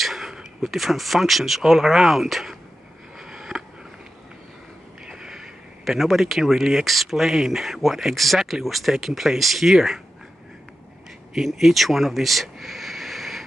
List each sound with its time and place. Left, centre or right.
0.0 s speech: centre
3.2 s a sound: centre
5.0 s speech: centre
11.3 s speech: centre